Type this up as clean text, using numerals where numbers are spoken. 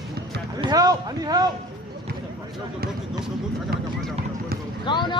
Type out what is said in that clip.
I need help. I need help. Go, go, go, go, go, go. I got. Go.